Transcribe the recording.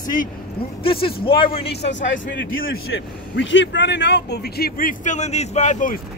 See, this is why we're Nissan's highest rated dealership. We keep running out, but we keep refilling these bad boys.